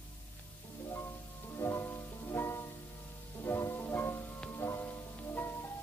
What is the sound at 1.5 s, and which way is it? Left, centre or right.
Music, left.